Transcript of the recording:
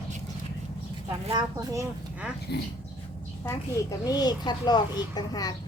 ตำลาวพอแห้งอ่ะ ทางที่ก็มีคัดลอกอีกต่างหาก